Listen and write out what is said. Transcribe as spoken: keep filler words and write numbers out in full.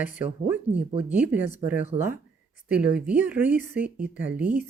На сьогодні будівля зберегла стильові риси італійського.